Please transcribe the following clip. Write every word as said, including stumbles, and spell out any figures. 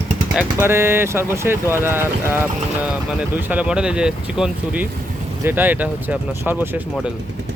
একবারে সর্বশেষ দু হাজার মানে দুই সালের মডেল। এই যে চিকন চুরি যেটা, এটা হচ্ছে আপনার সর্বশেষ মডেল।